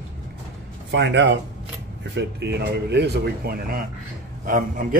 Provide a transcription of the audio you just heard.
Find out if it, you know, if it is a weak point or not. I'm